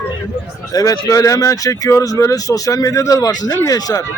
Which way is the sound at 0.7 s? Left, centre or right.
Left.